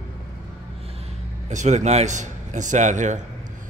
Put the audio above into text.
It's really nice inside here.